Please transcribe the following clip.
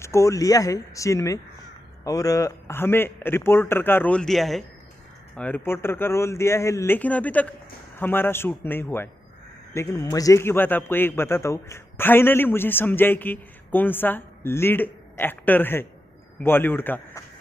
को लिया है सीन में और हमें रिपोर्टर का रोल दिया है, रिपोर्टर का रोल दिया है, लेकिन अभी तक हमारा शूट नहीं हुआ है। लेकिन मज़े की बात आपको एक बताता हूँ, फाइनली मुझे समझा है कि कौन सा लीड एक्टर है बॉलीवुड का।